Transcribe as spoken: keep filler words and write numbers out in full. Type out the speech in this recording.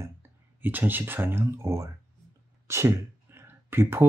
이천십사 년 오월. 칠. Before.